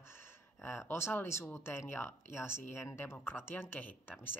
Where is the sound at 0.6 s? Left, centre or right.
Left.